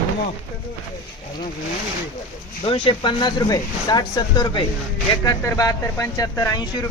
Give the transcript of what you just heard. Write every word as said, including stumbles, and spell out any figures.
दोनशे पन्नास रुपये, साठ सत्तर रुपये, एकाहत्तर बहात्तर पंच्याहत्तर ऐंशी रुपये.